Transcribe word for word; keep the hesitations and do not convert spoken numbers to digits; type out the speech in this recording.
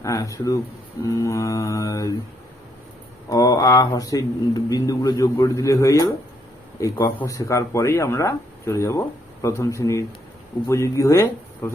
হ্যাঁ, শুধু উম, অ আ হর্ষই বিন্দুগুলো যোগ করে দিলে হয়ে যাবে। এই ক খ শেখার পরেই আমরা চলে যাব প্রথম শ্রেণীর উপযোগী হয়ে।